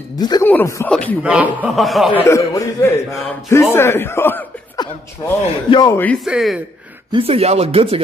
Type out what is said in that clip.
This nigga wanna fuck you, bro. Wait, what did he say? Nah, I'm He said, I'm trolling. Yo, he said y'all look good together.